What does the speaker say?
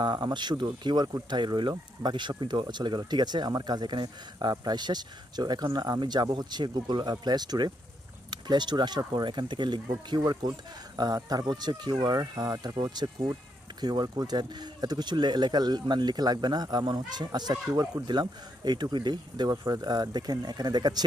আমার শুধু কিউআর কোডটাই রইলো, বাকি সব কিন্তু চলে গেল। ঠিক আছে, আমার কাজ এখানে প্রায় শেষ। তো এখন আমি যাব হচ্ছে গুগল প্লে স্টোরে। প্লে স্টোরে আসার পর এখান থেকে লিখব কিউআর কোড, তারপর হচ্ছে কিউআর, তারপর হচ্ছে code, QR code, এত কিছু লেখা মানে লিখে লাগবে না মনে হচ্ছে। আচ্ছা, কিউআর কোড দিলাম, এইটুকুই দিই। দেওয়ার পর দেখেন এখানে দেখাচ্ছে।